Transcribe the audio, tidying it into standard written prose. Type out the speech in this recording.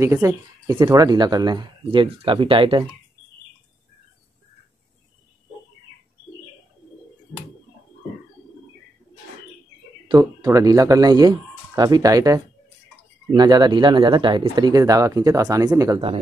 तरीके से इसे थोड़ा ढीला कर लें, ये काफ़ी टाइट है। तो थोड़ा ढीला कर लें, ये काफ़ी टाइट है, ना ज़्यादा ढीला ना ज़्यादा टाइट। इस तरीके से धागा खींचे तो आसानी से निकलता रहे।